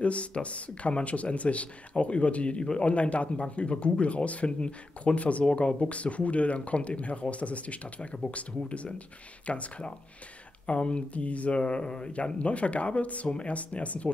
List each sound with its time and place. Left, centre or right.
0.0 s speech: left